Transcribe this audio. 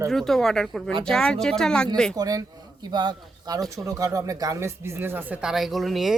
দ্রুত অর্ডার করবেন, যার যেটা লাগবে। করেন কিংবা কারো ছোটোখাটো আপনার গার্মেন্টস বিজনেস আছে, তারা এগুলো নিয়ে।